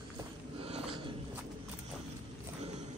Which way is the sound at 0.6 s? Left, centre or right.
Centre.